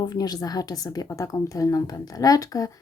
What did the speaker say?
Również zahaczę sobie o taką tylną pęteleczkę.